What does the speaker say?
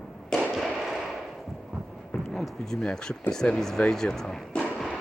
No to widzimy, jak szybki serwis wejdzie, to